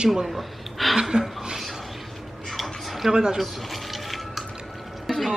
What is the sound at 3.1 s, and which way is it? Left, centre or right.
Speech, right.